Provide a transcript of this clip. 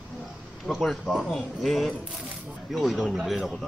あ、これですか？用意ドンにも出たこと。